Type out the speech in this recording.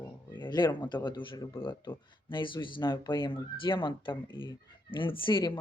Я Лермонтова дуже любила, то наизусть знаю поему "Демон" там і Мцирі.